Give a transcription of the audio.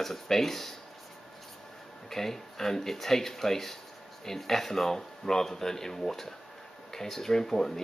As a base, okay, and it takes place in ethanol rather than in water. Okay, so it's very important.